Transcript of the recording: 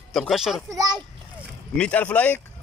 طب كشر. Like. 100,000 like.